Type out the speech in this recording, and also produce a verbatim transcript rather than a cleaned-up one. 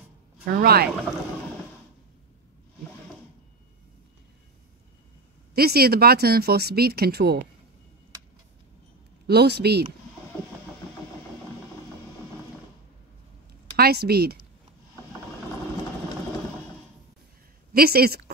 Turn right. This is the button for speed control. Low speed, high speed. This is